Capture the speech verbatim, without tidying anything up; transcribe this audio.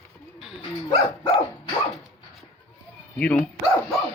You know.